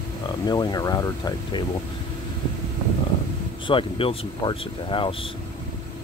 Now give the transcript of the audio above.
Milling or router type table, so I can build some parts at the house.